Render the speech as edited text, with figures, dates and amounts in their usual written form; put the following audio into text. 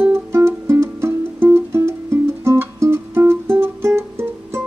(no speech)